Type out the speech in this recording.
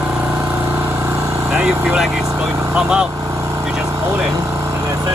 Now you feel like it's going to come out, you just hold it and that's it.